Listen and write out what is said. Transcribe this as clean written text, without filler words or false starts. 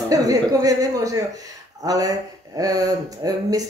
Věkově mimo, že jo. Ale my